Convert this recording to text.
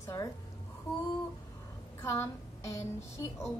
Who come and he.